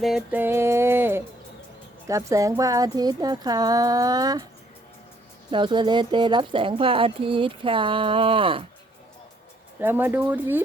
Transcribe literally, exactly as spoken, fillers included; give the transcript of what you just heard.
เลเต กับแสงพระอาทิตย์นะคะ ดอกสะเลเตรับแสงพระอาทิตย์ค่ะ เรามาดูที่